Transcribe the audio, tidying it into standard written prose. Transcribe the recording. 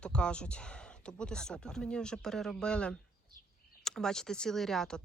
То кажуть, то буде супер. А тут мені вже переробили, бачите, цілий ряд.